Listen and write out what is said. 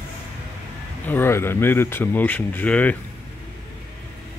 All right, I made it to Motion J.